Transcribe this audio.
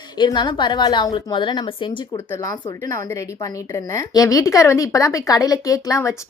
இருந்தாலும் பரவாயில்ல, அவங்களுக்கு முதல்ல நம்ம செஞ்சு கொடுத்துடலாம் சொல்லிட்டு நான் வந்து ரெடி பண்ணிட்டு இருந்தேன். என் வீட்டுக்காரர் வந்து இப்போதான் போய் கடையில் கேக்லாம் வச்சுட்டு.